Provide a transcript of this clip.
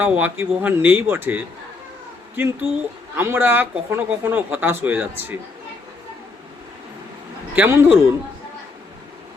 ওয়াকিবহাল নেই বটে, কিন্তু আমরা কখনো কখনো হতাশ হয়ে যাচ্ছি। কেমন ধরুন,